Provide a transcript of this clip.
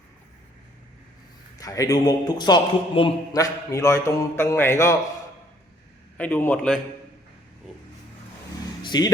ถ่ายให้ดูหมดทุกซอกทุกมุมนะ มีรอยตรงไหนก็ ให้ดูหมดเลย สี